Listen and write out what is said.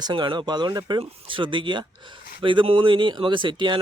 കാണും. അപ്പോൾ അതുകൊണ്ട് എപ്പോഴും ശ്രദ്ധിക്കുക. അപ്പോൾ ഇത് മൂന്നും ഇനി നമുക്ക് സെറ്റ് ചെയ്യാൻ.